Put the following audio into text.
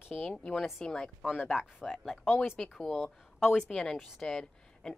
Keen. You want to seem like on the back foot. Like always be cool, always be uninterested, and